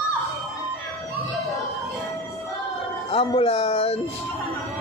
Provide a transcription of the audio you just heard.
Ambulance!